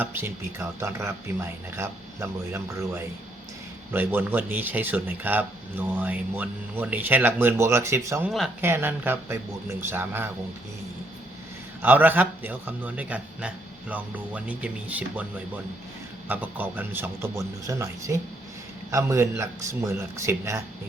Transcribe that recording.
สิ้นปีเก่าต้อนรับปีใหม่นะครับร่ำรวยร่ำรวย หน่วยบนงวดนี้ใช้สุดหน่อยครับ หน่วยบนงวดนี้ใช้หลักหมื่นบวกหลักสิบสองหลักแค่นั้นครับ ไปบวก135คงที่ เอาละครับ เดี๋ยวคำนวณด้วยกันนะ ลองดูวันนี้จะมี10บนหน่วยบน มาประกอบกันเป็น2ตัวบนดูซะหน่อยสิ เอาหมื่นหลักหมื่นหลักสิบนะนี่